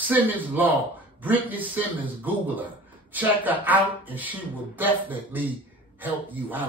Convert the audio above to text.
Simmons Law, Brittany Simmons, Google her. Check her out, and she will definitely help you out.